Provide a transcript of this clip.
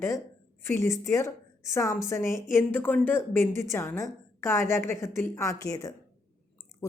ഫിലിസ്ത്യർ സാംസനെ എന്തുകൊണ്ട് ബന്ധിച്ചാണ് കാരാഗൃഹത്തിൽ ആക്കിയത്?